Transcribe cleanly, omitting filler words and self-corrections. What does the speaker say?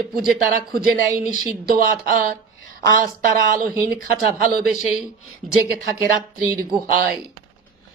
পূজে তারা খুঁজে নেয় নিষিদ্ধ আধার। আজ তারা আলোহীন খাঁচা ভালোবেসে জেগে থাকে রাত্রির গুহায়।